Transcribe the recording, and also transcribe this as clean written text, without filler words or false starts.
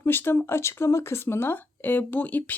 Yapmıştım. Açıklama kısmına bu ip.